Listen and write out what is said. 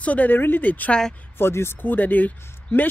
So that they really dey try for the school, that they make.